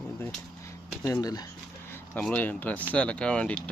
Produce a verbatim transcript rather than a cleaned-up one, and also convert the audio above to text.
ഇത് ഇത് ഉണ്ടല്ലേ, നമ്മൾ ഡ്രസ്സ് അലക്കാൻ വേണ്ടിയിട്ട്.